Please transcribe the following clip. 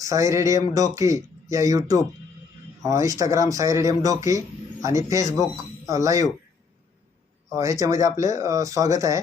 Sai radium Dhoki या YouTube, Instagram Sai radium Dhoki आणि Facebook live ह्याच्यामध्ये आपले स्वागत आहे.